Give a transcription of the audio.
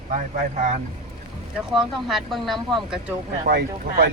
ไปไปผ่าน เจ้าของต้องหัดเบิ่งน้ำพร้อมกระจกนะ ค่อยๆ กระจกหน้า ค่อย